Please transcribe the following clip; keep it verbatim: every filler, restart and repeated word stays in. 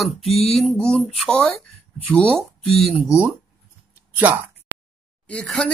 তিন গুণ ছয় যোগ তিন গুণ চার। এখানে।